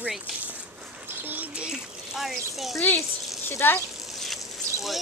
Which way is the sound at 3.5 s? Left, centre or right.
Left.